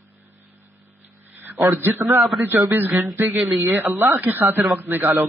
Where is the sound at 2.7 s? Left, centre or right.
Right.